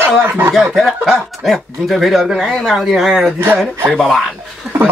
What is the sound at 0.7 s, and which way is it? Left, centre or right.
Speech, centre.